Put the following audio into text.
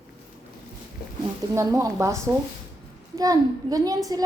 Tingnan mo ang baso. Yan, ganyan sila.